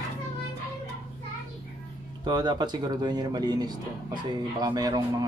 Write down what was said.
Ito dapat siguraduhin nyo na malinis to kasi baka mayroong mga